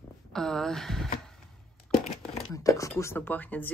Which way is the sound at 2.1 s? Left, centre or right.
Centre.